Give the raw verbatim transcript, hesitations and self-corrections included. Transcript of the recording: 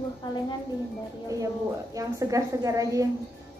Buah kalengan dihindari ya, Iya Bu, yang segar-segar aja yang.